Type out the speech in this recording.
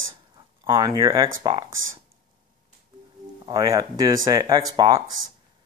On your Xbox. All you have to do is say Xbox.